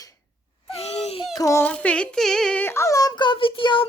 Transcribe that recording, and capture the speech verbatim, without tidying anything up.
Konfeti. Allah'ım, konfeti.